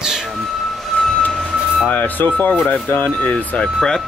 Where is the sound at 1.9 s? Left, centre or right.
Left.